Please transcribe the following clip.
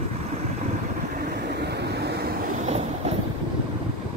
(no speech)